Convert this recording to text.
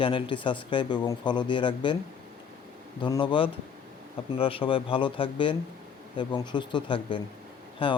চ্যানেলটি সাবস্ক্রাইব এবং ফলো দিয়ে রাখবেন। ধন্যবাদ। আপনারা সবাই ভালো থাকবেন এবং সুস্থ থাকবেন। হ্যাঁ।